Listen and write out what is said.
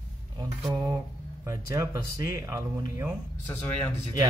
Untuk baja, besi, aluminium sesuai yang di situ. Ya.